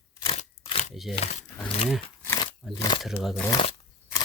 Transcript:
이제 안에 완전히 들어가도록.